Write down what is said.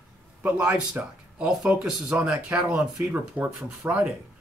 But livestock, all focus is on that cattle on feed report from Friday.